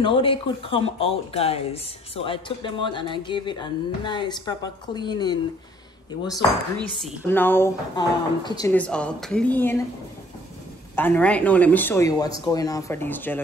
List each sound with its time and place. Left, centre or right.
0.0 s speech: centre
6.3 s a woman's voice: centre
11.0 s a woman's voice: centre